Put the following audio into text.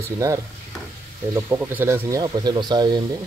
Cocinar. Lo poco que se le ha enseñado, pues él lo sabe bien bien.